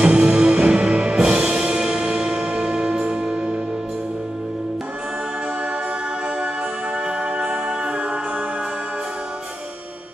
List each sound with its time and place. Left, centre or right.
0.0 s music: centre
7.1 s music: centre